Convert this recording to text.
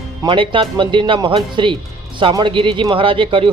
માણેકનાથ મંદિરના મહંત શ્રી શામળગીરીજી મહારાજે કર્યું.